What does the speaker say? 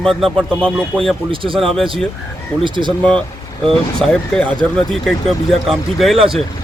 સમાજના પણ તમામ લોકો અહીંયા પોલીસ સ્ટેશન આવ્યા છીએ. પોલીસ સ્ટેશનમાં સાહેબ કંઈ હાજર નથી, કંઈક બીજા કામથી ગયેલા છે.